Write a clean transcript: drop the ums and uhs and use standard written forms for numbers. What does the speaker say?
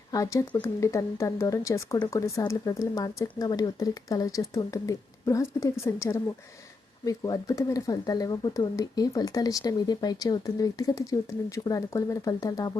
ఆధ్యాత్మిక నుండి తనను తాను దూరం చేసుకోవడం కొన్నిసార్లు ప్రజలు మానసికంగా మరియు ఒత్తిడికి కలుగజేస్తూ ఉంటుంది. బృహస్పతి యొక్క సంచారము మీకు అద్భుతమైన ఫలితాలు ఇవ్వబోతుంది. ఏ ఫలితాలు ఇచ్చినా మీదే పైచే అవుతుంది. వ్యక్తిగత జీవితం నుంచి కూడా అనుకూలమైన ఫలితాలు రాబోతుంది.